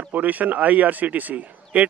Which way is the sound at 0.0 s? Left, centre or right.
Right.